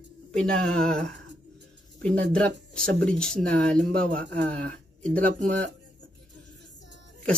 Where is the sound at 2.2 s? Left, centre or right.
Centre.